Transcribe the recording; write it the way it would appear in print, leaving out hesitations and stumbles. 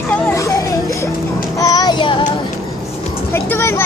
Ayo.